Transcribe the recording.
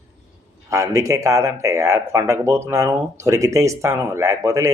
అందుకే కాదంటయ్యా, కొండకు పోతున్నాను, దొరికితే ఇస్తాను, లేకపోతే లేదు.